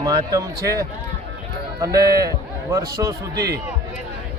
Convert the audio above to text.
માતમ છે અને વર્ષો સુધી.